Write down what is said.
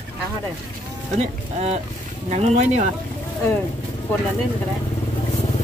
ເອົາເດີ ຕົວນີ້ ຫຍັງນ້ອຍໆນີ້ຫວາ? ເອີ ຄົນລະໜຶ່ງກໍໄດ້.